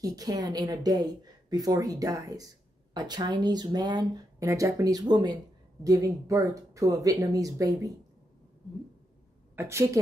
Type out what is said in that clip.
He can in a day before he dies. A Chinese man and a Japanese woman giving birth to a Vietnamese baby. A chicken.